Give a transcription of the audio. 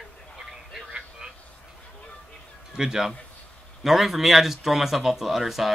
Fucking correct that. Good job. Normally for me, I just throw myself off the other side.